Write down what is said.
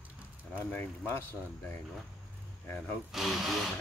And I named my son Daniel, and hopefully if he ever